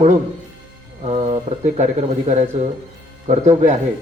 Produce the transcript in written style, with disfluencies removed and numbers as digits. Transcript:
म्हणून प्रत्येक कार्यक्रम अधिकाऱ्याचं कर्तव्य आहे.